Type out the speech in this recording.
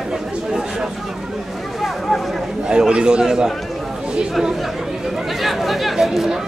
Ah, il aurait dû donner là-bas.